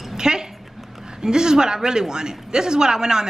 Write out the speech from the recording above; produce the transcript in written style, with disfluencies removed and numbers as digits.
Okay? And this is what I really wanted. This is what I went on.